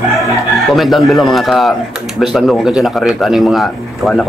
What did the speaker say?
Comment down below mga ka bestang no kung kinsa nakarelate aning mga kuan.